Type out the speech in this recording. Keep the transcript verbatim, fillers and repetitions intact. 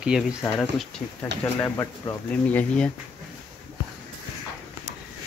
कि अभी सारा कुछ ठीक ठाक चल रहा है, बट प्रॉब्लम यही है।